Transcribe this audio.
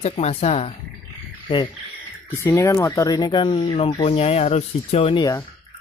Cek massa. Oke, di sini kan motor ini kan mempunyai arus hijau ini ya.